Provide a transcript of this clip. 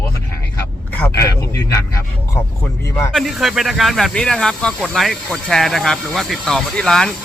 ว่ามันหายครับ ครับ ผมยืนยันครับ ขอบคุณพี่มาก ท่านที่เคยเป็นอาการแบบนี้นะครับ ก็กดไลค์กดแชร์นะครับ หรือว่าติดต่อมาที่ร้าน